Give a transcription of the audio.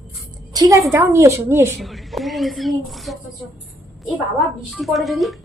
ঠিক আছে, যাও নিয়ে এসো, নিয়ে এসো। নিয়ে এসো, নিয়ে এসো, চল, চল, চল। এ বাবা, বৃষ্টি পড়ে যদি।